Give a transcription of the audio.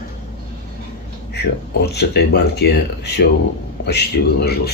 Еще вот с этой банки я все почти выложил.